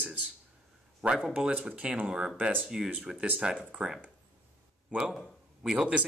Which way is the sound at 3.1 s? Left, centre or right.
Right.